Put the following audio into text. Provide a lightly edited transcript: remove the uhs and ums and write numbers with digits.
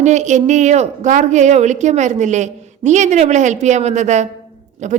എന്നെയോ ഗാർഗിയെയോ വിളിക്കാമായിരുന്നില്ലേ? നീ എന്തിനാ ഇവളെ ഹെൽപ്പ് ചെയ്യാൻ വന്നത്? അപ്പോൾ